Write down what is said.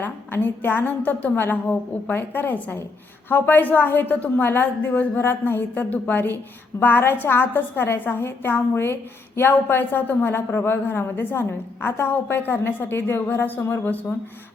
आणि त्यानंतर तुम्हाला हा उपाय करायचा आहे. हा उपाय जो आहे तो तुम्हाला दिवसभरात नाही तर दुपारी 12च्या आतच करायचा आहे. त्यामुळे या उपायाचा तुम्हाला प्रभाव घरामध्ये जाणवेल. आता हा उपाय करण्यासाठी देवघरासमोर बसून.